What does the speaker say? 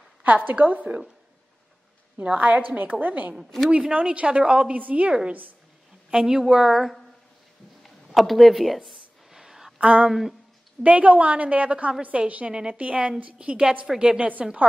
have to go through. You know, I had to make a living. We've known each other all these years, and you were oblivious. They go on and they have a conversation, and at the end, he gets forgiveness in part.